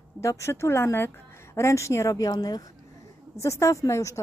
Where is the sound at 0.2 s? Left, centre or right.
Left.